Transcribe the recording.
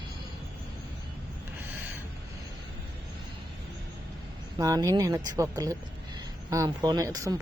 நானே நினச்சி பார்க்கல. நான் போன வருஷம்.